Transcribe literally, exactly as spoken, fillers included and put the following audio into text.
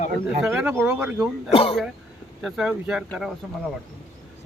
ते सगळ्यांना बरोबर घेऊन त्यांनी जे आहे त्याचा विचार करावा असं मला वाटतं.